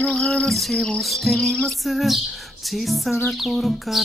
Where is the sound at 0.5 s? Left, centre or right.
Centre.